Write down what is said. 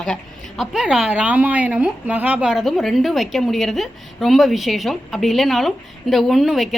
அப்போ ராமாயணமும் மகாபாரதமும் ரெண்டும் வைக்க முடிகிறது ரொம்ப விசேஷம். அப்படி இல்லைனாலும் இந்த ஒன்று வைக்க.